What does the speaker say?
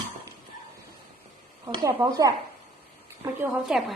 ของแซ่บ ของแซ่บ มากินของแซ่บค่ะ